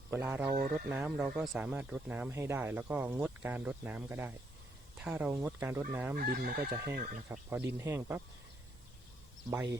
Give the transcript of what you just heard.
เวลาเรารดน้ำเราก็สามารถรดน้ำให้ได้ แล้วก็งดการรดน้ำก็ได้ ถ้าเรางดการรดน้ำดินมันก็จะแห้งนะครับ พอดินแห้งปั๊บ ใบ